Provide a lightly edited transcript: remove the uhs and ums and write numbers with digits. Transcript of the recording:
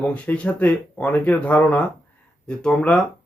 এবং সেই সাথে অনেকের ধারণা যে তোমরা